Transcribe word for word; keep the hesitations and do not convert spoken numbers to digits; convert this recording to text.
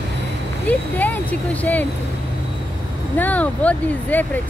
Idêntico, gente. Não, vou dizer pra ti.